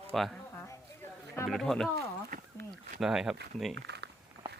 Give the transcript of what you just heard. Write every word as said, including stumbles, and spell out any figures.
ไป นะคะ เอาไปดูท่อหน่อย เหรอนี่ ได้ครับ นี่